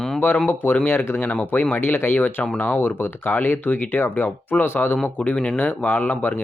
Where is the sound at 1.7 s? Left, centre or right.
Left.